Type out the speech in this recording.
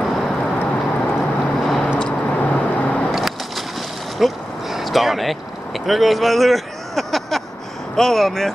Oh, it's gone, eh? There goes my lure. Oh well, man.